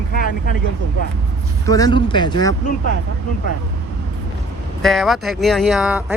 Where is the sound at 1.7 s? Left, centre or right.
Centre.